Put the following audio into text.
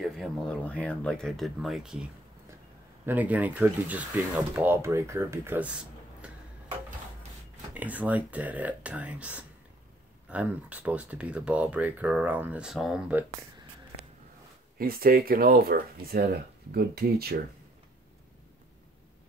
Give him a little hand like I did Mikey. Then again, he could be just being a ball breaker because he's like that at times. I'm supposed to be the ball breaker around this home, but he's taken over. He's had a good teacher.